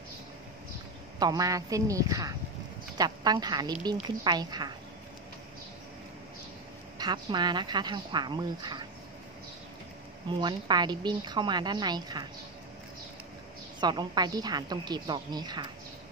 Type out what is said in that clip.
ต่อมาเส้นนี้ค่ะ จับตั้งฐานริบบิ้นขึ้นไปค่ะ พับมานะคะทางขวามือค่ะ ม้วนปลายริบบิ้นเข้ามาด้านในค่ะ สอดลงไปที่ฐานตรงกลีบดอกนี้ค่ะ